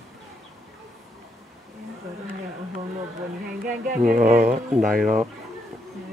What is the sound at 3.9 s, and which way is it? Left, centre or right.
Speech, right.